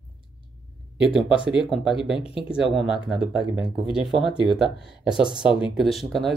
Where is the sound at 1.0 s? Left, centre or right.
Centre.